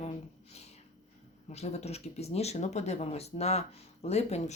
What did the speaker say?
Можливо, трошки пізніше, ну подивимось, на липень.